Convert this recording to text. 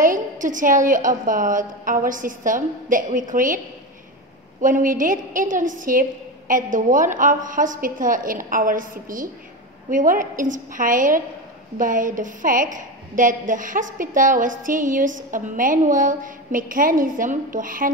Going to tell you about our system that we create when we did internship at the one of hospital in our city. We were inspired by the fact that the hospital was still use a manual mechanism to handle.